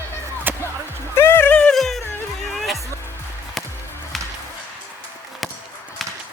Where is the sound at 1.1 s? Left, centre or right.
Left.